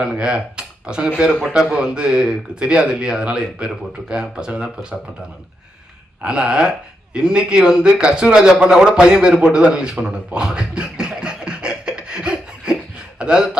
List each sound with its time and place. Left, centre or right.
0.0 s speech: centre
6.2 s a man's voice: centre
9.9 s scratching: centre
13.1 s a sound: centre